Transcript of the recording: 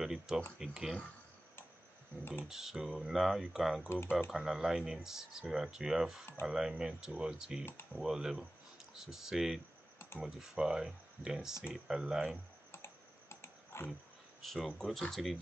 Very top again. Good. So now you can go back and align it so that you have alignment towards the wall level. So say modify, then say align. Good. So go to 3D.